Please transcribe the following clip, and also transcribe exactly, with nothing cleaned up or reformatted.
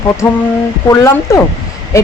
প্রথম করলাম তো।